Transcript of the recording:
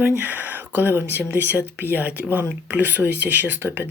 Коли вам 75, вам плюсується ще 150.